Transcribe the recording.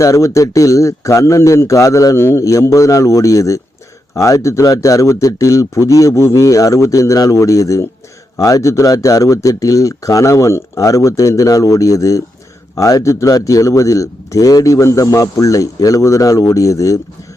68இல் கண்ணன் என் காதலன் 80 நாள் ஓடியது. 1968இல் புதிய பூமி 65 நாள் ஓடியது. 1968இல் கணவன் 65 நாள் ஓடியது. 1970இல் தேடி வந்த மாப்பிள்ளை 70 நாள் ஓடியது.